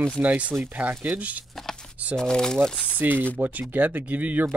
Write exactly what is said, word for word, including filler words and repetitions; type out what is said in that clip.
It's nicely packaged. So let's see what you get. They give you your